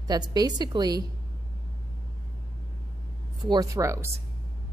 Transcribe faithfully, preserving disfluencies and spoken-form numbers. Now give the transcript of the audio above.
That's basically four throws.